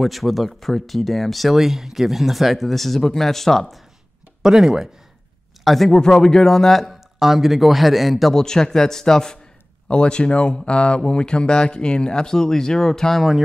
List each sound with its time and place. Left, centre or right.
0.0 s speech: centre
4.4 s speech: centre
5.6 s speech: centre
5.9 s speech: centre